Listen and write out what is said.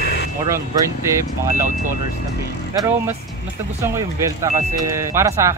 More on burnt tip, mga loud colors na paint. Pero mas nagustuhan ko yung Velta kasi para sa akin,